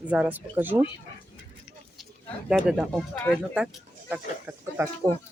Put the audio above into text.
Зараз покажу. Да-да-да. О, видно так? Так, отак. О.